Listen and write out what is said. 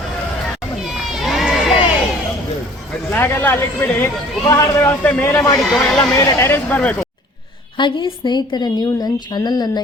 Flag ಎಲ್ಲ ಅಲ್ಲಿಟ್ಬಿಡಿ. ಉಪಹಾರದ ವ್ಯವಸ್ಥೆ ಮೇಲೆ ಮಾಡಿದ್ದು, ಎಲ್ಲ ಮೇಲೆ ಟೆರೇಸ್ ಬರಬೇಕು. ಹಾಗೆ ಸ್ನೇಹಿತರೆ, ನೀವು ನನ್ನ ಚಾನಲನ್ನು